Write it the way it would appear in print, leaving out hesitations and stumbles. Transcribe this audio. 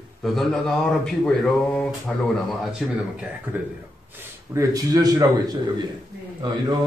너덜너덜한 피부에 이렇게 바르고 나면 아침에 되면 깨끗해져요. 우리가 쥐젖이라고 있죠, 여기에. 네. 이런.